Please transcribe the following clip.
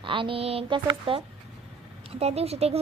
आणि कसं असतं, त्या दिवशी ते.